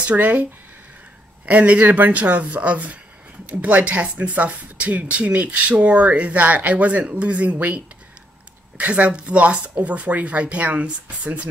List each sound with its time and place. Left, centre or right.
0.0 s speech: right